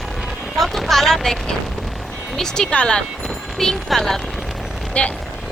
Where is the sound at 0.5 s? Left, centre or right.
Centre.